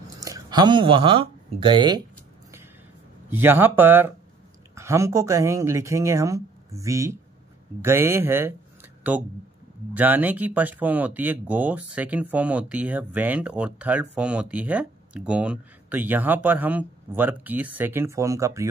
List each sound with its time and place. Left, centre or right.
0.2 s speech: centre
3.3 s speech: centre